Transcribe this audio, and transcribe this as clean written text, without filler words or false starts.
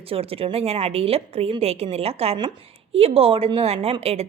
വെച്ച് കൊടുത്തിട്ടുണ്ട്. ഞാൻ അടിയിൽ ക്രീം തേക്കുന്നില്ല, കാരണം ഈ ബോർഡിൽ നിന്ന് തന്നെ.